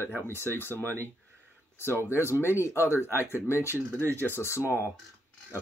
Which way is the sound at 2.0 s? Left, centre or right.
Left.